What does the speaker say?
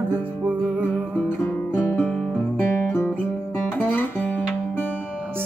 This world.